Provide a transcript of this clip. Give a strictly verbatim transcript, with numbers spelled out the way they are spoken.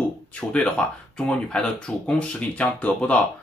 球队的话，中国女排的主攻实力将得不到。